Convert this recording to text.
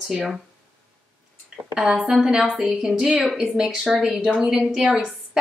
To. Something else that you can do is make sure that you don't eat any dairy,